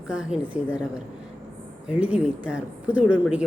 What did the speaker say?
என்ன செய்தார்? அவர் எழுதி வைத்தார். புது உடன்படிக்கை.